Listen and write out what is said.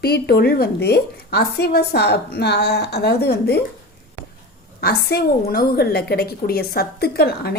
B12 வந்து அதாவது வந்து அசைவ உணவுகளில் கிடைக்கக்கூடிய சத்துக்கள்.